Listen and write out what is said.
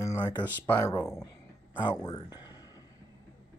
In like a spiral outward.